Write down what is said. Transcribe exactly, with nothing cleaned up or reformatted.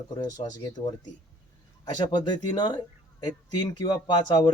करूया श्वास घेत वरती. अशा पद्धतीनं हे तीन किंवा पाच आवर्तन.